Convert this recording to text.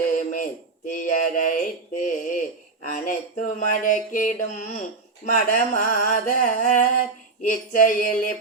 மெத்தியழைத்து அனைத்து மடக்கிடும் மடமாதர் இச்சையில்.